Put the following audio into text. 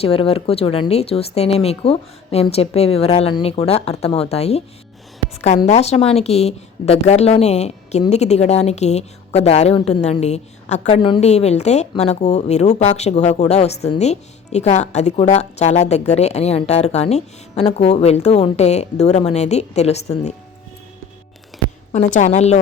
చివరి వరకు చూడండి. చూస్తేనే మీకు మేము చెప్పే వివరాలన్నీ కూడా అర్థమవుతాయి. స్కందాశ్రమానికి దగ్గరలోనే కిందికి దిగడానికి ఒక దారి ఉంటుందండి. అక్కడి నుండి వెళ్తే మనకు విరూపాక్ష గుహ కూడా వస్తుంది. ఇక అది కూడా చాలా దగ్గరే అని అంటారు, కానీ మనకు వెళ్తూ ఉంటే దూరం అనేది తెలుస్తుంది. మన ఛానల్లో.